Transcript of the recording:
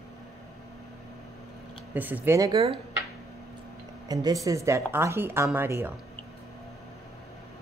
This is vinegar, and this is that aji amarillo.